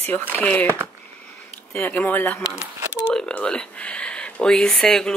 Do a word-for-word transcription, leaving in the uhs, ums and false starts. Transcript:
Que tenía que mover las manos. Uy, me duele. Hoy hice glúteo.